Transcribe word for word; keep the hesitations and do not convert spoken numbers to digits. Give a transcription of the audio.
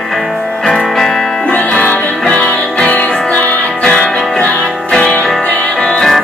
Well, I've been writing these lines, I'm the goddamn devil.